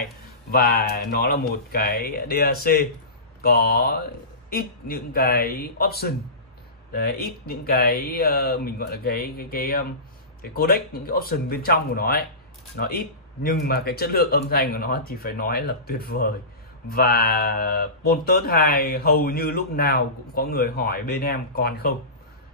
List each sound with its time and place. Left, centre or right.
0.0 s speech: left